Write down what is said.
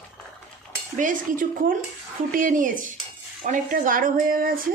বেশ কিছুক্ষণ ফুটিয়ে নিয়েছি, অনেকটা গাঢ় হয়ে গেছে।